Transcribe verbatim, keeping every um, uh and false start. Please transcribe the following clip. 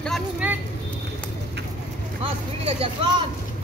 Speed మా స్పీడ్గా జస్వాన్.